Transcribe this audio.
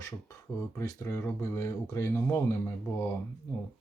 Щоб пристрої робили україномовними, бо, ну,